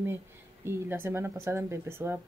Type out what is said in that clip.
Y la semana pasada me empezó a